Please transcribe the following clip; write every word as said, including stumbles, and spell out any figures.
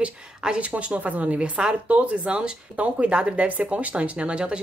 A gente continua fazendo aniversário todos os anos, então o cuidado ele deve ser constante, né? Não adianta a gente